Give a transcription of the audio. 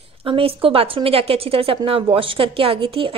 अब मैं इसको बाथरूम में जाके अच्छी तरह से अपना वॉश करके आ गई थी।